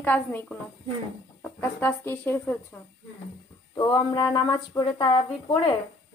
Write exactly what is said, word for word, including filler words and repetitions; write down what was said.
কাজ নেই কোনো, সব কাজ তো আজকেই সেরে ফেলছো। তো আমরা নামাজ পড়ে তারাবি পড়ে।